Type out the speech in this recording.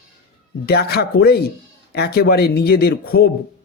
দেখা করেই একেবারে নিজেদের ক্ষোভ।